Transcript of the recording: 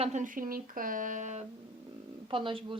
Tamten filmik ponoć był